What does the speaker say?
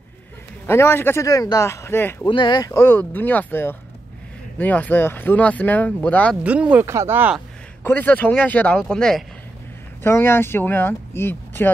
안녕하십니까, 최조입니다. 네, 오늘 어휴, 눈이 왔어요. 눈이 왔어요. 눈 왔으면 뭐다? 눈 몰카다. 곧 있어 정유한 씨가 나올 건데, 정유한 씨 오면 이 제가.